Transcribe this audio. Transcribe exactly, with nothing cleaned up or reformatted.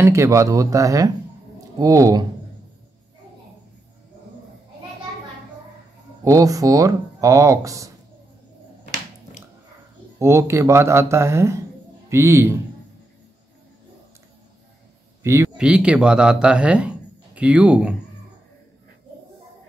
N के बाद होता है O, O for ox. O के बाद आता है P, P P के बाद आता है क्यू।